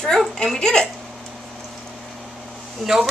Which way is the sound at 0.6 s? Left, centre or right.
Centre.